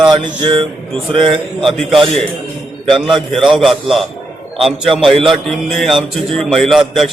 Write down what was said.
आणि जे दुसरे अधिकारी आहे त्यांना घेराव घातला. आमच्या महिला टीमने, आमची जी महिला अध्यक्ष.